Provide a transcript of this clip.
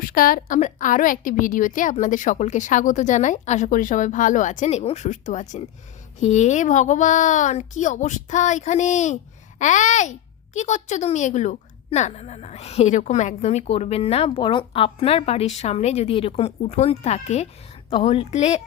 নমস্কার, আমরা আরও একটি ভিডিওতে আপনাদের সকলকে স্বাগত জানাই। আশা করি সবাই ভালো আছেন এবং সুস্থ আছেন। হে ভগবান, কি অবস্থা এখানে! এই কি করছো তুমি এগুলো? না না না না, এরকম একদমই করবেন না। বরং আপনার বাড়ির সামনে যদি এরকম উঠোন থাকে তাহলে